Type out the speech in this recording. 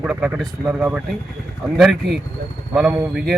కూడా ప్రకటిస్తున్నారు. కాబట్టి అందరికీ మనము విజయ.